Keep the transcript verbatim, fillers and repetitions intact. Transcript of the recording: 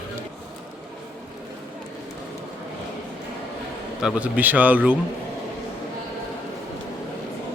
তারপর হচ্ছে বিশাল রুম।